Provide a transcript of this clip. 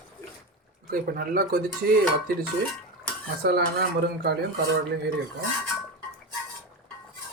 Okay, இப்போ நல்லா கொதித்து வத்திடுச்சு. மசாலானா முருங்கைக்காலையும் கருவாடுலையும் ஏறி இருக்கும்.